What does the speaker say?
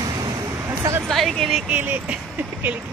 Ang sakit sa kilikili. Kilikili.